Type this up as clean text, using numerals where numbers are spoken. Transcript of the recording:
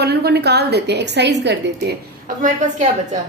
को निकाल देते हैं, एक्साइज कर देते हैं। अब हमारे पास क्या बचा?